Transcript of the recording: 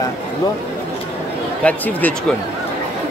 ఇదిగో కర్చీఫ్ తెచ్చుకోండి.